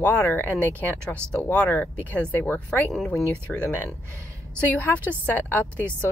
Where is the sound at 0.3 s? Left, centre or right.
Left.